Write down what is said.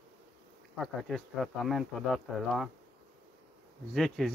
Fac acest tratament odată la 10